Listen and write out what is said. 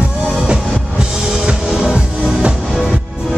(no speech)